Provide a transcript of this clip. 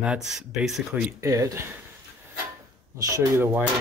That's basically it. I'll show you the wiring.